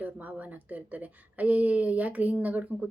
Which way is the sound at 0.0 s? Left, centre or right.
Right.